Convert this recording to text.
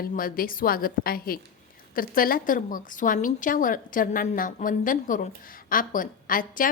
मध्ये स्वागत आहे. तर चला तर मग स्वामींच्या चरणांना वंदन करून आपण आजच्या.